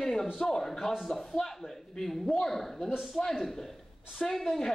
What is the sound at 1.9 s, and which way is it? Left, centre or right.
A woman's voice, centre.